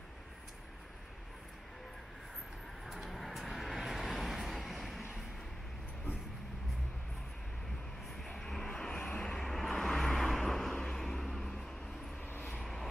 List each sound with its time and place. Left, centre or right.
2.9 s vehicle: centre
8.2 s vehicle: centre
9.3 s vehicle: centre
12.3 s vehicle: left